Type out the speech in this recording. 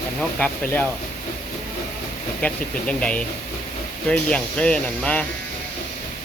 คันเฮากลับไปแล้ว ก็จักสิเป็นจั่งใด เคยเลี้ยงเคยอันนั้นมา